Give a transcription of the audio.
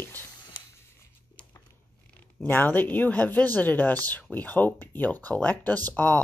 Now that you have visited us, we hope you'll collect us all.